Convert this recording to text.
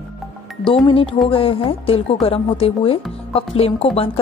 2 minute हो गए हैं तेल को गर्म होते हुए। अब फ्लेम को बंद कर।